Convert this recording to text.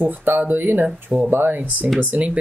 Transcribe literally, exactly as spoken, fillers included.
Furtado aí, né? Te roubarem sem você nem